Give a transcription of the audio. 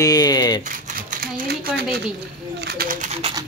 My unicorn baby.